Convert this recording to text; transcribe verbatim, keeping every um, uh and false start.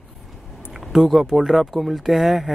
To cup holder आपको मिलते हैं।